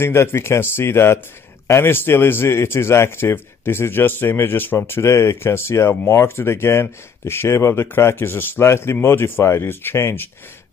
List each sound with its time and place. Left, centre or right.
0.0 s a man's voice: left